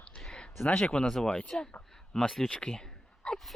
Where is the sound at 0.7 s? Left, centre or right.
Centre.